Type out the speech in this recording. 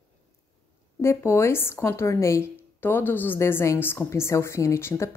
Depois, contornei todos os desenhos com pincel fino e tinta